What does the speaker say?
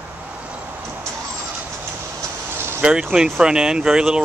Very clean front end, very little